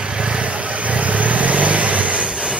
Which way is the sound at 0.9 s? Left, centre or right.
Right.